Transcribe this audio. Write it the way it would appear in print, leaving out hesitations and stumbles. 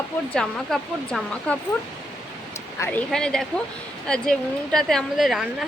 কাপড়, জামা কাপড়, জামা কাপড়। আর এখানে দেখো যে উনুনটাতে আমাদের রান্না।